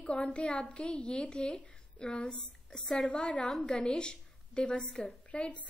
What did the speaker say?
कौन थे आपके? ये थे सर्वाराम गणेश देवस्कर, राइट।